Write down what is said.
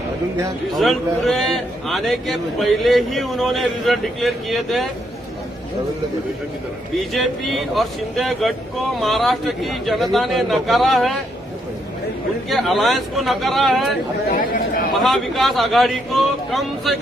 Result पूरे आने के पहले ही उन्होंने रिजल्ट डिक्लेयर किए थे। बीजेपी और शिंदे गढ़ को महाराष्ट्र की जनता ने नकारा है, उनके अलायंस को नकारा है। महाविकास आघाड़ी को कम से।